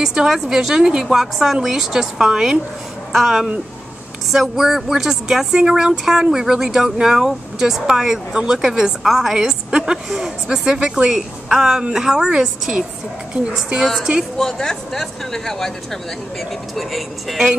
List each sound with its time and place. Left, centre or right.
0.0 s speech: centre
9.7 s a woman's voice: centre
10.0 s speech: centre
14.4 s speech: centre